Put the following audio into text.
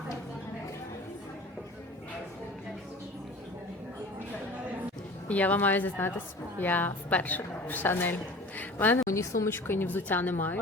Я вам маю зізнатись, я вперше в Шанель. У мене ні сумочки, ні взуття немає.